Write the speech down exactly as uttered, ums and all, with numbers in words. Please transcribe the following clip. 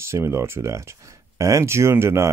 Similar to that. And during the night.